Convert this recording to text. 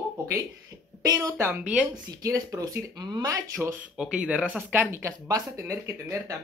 ¿Ok? Pero también si quieres producir machos, ¿ok? De razas cárnicas, vas a tener que tener también